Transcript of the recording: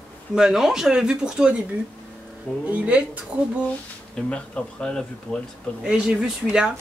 Bah non, j'avais vu pour toi au début. Oh. Et il est trop beau. Et Marthe après, elle a vu pour elle, c'est pas drôle. Et j'ai vu celui-là.